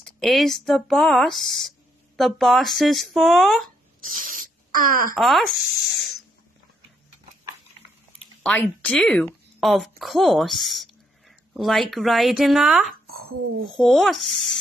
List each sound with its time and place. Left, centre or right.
0.2 s a woman's voice: centre
4.0 s spray: right
5.1 s a woman's voice: centre
8.4 s speech: centre
13.0 s a sound: right
13.7 s a woman's voice: centre